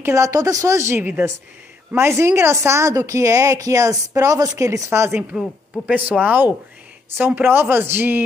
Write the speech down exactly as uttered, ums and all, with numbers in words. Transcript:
Aniquilar todas as suas dívidas. Mas o engraçado que é que as provas que eles fazem pro, pro pessoal são provas de